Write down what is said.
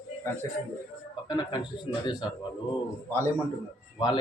Construction జరిగింది. పక్కన construction అదే సార్, వాళ్ళు వాళ్ళు ఏమంటున్నారు? వాళ్ళు.